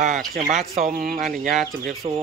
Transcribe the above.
ខ្ញុំបាទសូមអនុញ្ញាតជម្រាបសួរ។